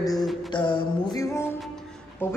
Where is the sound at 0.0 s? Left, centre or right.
Centre.